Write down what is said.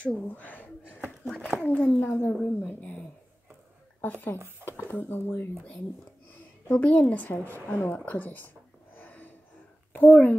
So, my kitten's in another room right now. I think. I don't know where he went. He'll be in this house. I know it because it's pouring.